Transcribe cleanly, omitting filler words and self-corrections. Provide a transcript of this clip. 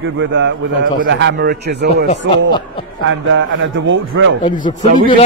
Good with a hammer, a chisel, a saw, and a DeWalt drill. And he's a pretty good.